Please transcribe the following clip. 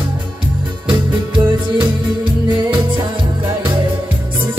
불빛 꺼진 내 창가에.